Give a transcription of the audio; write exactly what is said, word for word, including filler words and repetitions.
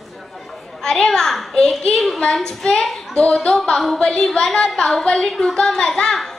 अरे वाह, एक ही मंच पे दो दो बाहुबली वन और बाहुबली टू का मजा।